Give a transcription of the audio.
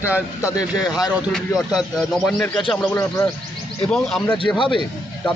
তাদের যে higher authority অর্থাৎ নবান্নের কাছে আমরা বললাম আপনারা, এবং আমরা যেভাবে।